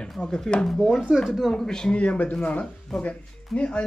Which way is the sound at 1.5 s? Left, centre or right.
Centre.